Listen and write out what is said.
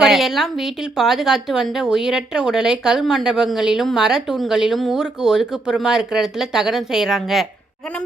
எல்லாம் வீட்டில் பாதுகாத்து வந்த உயிரற்ற உடலை கல் மண்டபங்களிலும் மர தூண்களிலும் ஊருக்கு ஒதுக்குப்புறமா இருக்கிற இடத்துல தகனம் செய்கிறாங்க. தகனம்.